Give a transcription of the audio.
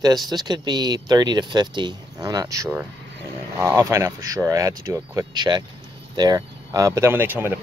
This could be 30 to 50. I'm not sure. I'll find out for sure. I had to do a quick check there. But then when they told me the